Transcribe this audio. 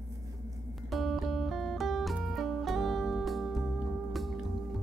(no speech)